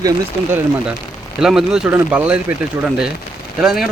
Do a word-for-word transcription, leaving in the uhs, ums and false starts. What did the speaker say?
గమనిస్తుంటారు అనమాట. ఇలా మధ్య మధ్య చూడండి, బల్లలు అయితే పెట్టారు చూడండి. ఇలా ఎందుకంటే.